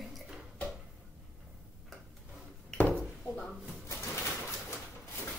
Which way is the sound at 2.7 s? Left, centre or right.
Left.